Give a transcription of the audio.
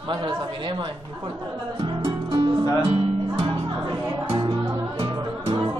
Más se desafiné, mae, no importa. Está.